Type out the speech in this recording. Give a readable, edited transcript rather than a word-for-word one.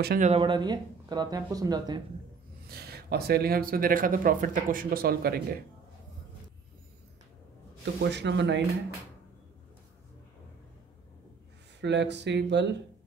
Question ज़्यादा बड़ा नहीं है, कराते हैं आपको, समझाते हैं। और सेलिंग इसमें दे रखा है तो प्रॉफिट तक क्वेश्चन को सॉल्व करेंगे। तो क्वेश्चन नंबर 9 है, फ्लेक्सिबल।